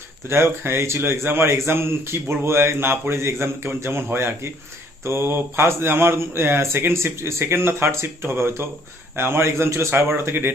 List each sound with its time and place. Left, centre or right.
0.3 s speech: right